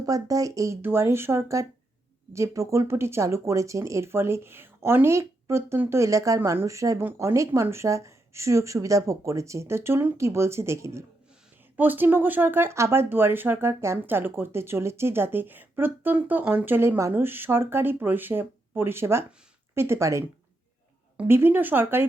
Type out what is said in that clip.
বন্দ্যোপাধ্যায় এই দুয়ারে সরকার যে প্রকল্পটি চালু করেছেন, এর ফলে অনেক প্রত্যন্ত এলাকার মানুষরা এবং অনেক মানুষরা সুযোগ সুবিধা ভোগ করেছে। তো চলুন কি বলছে দেখে নিই। পশ্চিমবঙ্গ সরকার আবার দুয়ারে সরকার ক্যাম্প চালু করতে চলেছে, যাতে প্রত্যন্ত অঞ্চলের মানুষ সরকারি পরিষেবা পেতে পারেন। বিভিন্ন সরকারি।